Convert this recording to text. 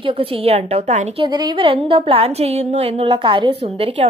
ഒക്കെ ചെയ്യാൻ കേട്ടോ. തനിക്കെതിരെ ഇവരെന്തോ പ്ലാൻ ചെയ്യുന്നു എന്നുള്ള കാര്യം സുന്ദരിക്ക്.